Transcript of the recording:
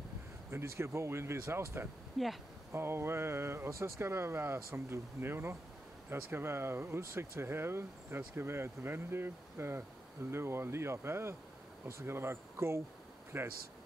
Men de skal bo i en vis afstand. Og så skal der være, som du nævner, der skal være udsigt til havet, der skal være et vandløb, der løber lige op ad, og så skal der være god plads.